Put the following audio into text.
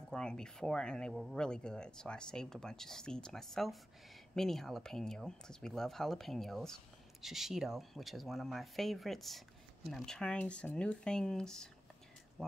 Grown before and they were really good. So I saved a bunch of seeds myself. Mini jalapeno, because we love jalapenos. Shishito, which is one of my favorites. And I'm trying some new things.